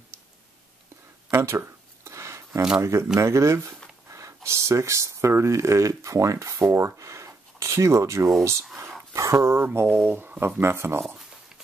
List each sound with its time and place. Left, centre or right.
1.3 s a sound: right
2.8 s speech: right
10.0 s speech: right